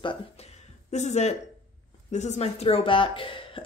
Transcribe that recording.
But this is it. This is my throwback.